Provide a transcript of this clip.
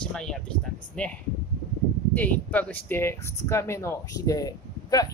島にやってきたんですね。で、一泊して2日目の日でが。